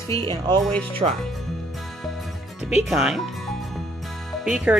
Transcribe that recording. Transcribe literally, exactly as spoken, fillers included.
Feet and always try to be kind, be courteous.